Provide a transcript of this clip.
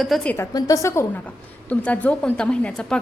येतात, पण तसं करू नका. तुमचा जो कोणता महिन्याचा पगार.